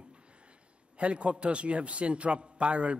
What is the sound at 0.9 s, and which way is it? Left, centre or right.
A man's voice, right.